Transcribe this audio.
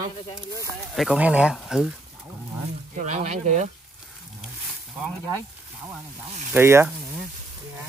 Đây con heo nè. Ừ. Sao lại ăn kìa. Con cái gì? Kỳ vậy?